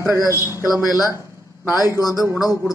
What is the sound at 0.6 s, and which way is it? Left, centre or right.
A man's voice, left.